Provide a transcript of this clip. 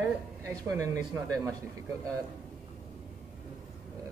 Exponent is not that much difficult.